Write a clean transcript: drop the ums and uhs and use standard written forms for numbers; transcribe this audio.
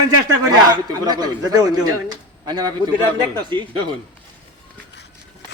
চেষ্টা করিয়া। পুরা করুন। দেখুন দেখুন। আইনারা বুদ্ধিটা আমি দেখতাছি। দেখুন।